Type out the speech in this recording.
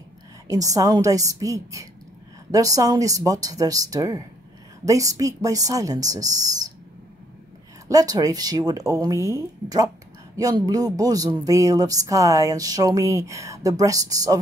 In sound I speak. Their sound is but their stir. They speak by silences. Let her, if she would owe me, drop yon blue bosom veil of sky and show me the breasts of